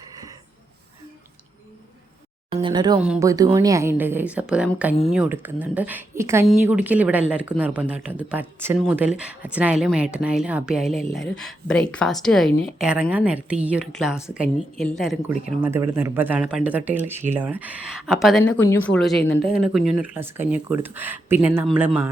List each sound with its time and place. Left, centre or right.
0.1 s a sound: centre
2.5 s speech: right; by 15.4 s centre
15.6 s speech: centre